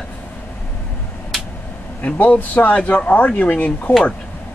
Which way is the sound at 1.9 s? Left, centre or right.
Left.